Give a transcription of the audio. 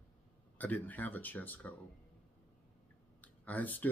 I didn't have a chest cold. I still